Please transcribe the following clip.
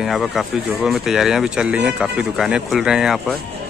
यहाँ पर काफ़ी जोरों में तैयारियां भी चल रही हैं, काफ़ी दुकानें खुल रहे हैं यहाँ पर।